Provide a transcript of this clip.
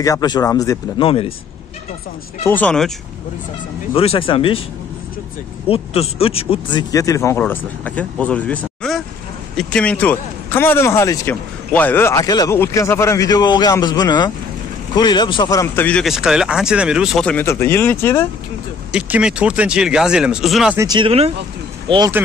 Gaplashaveramiz debdilar. Nomeringiz? 93 93 185 185 33 32 ga telefon qilaverasizlar. Aka, bozoringiz bersin. 2004. Qilmadimi hali hech kim? Voy, akalar, bu o'tgan safar ham videoga olganmiz buni. Ko'ringlar, bu safar ham bitta videoga chiqaraylik. Anchadan beri bu sotilmay turibdi. Yil necha edi? 2004-yil Gazelimiz. Uzunasi necha edi buni? 6.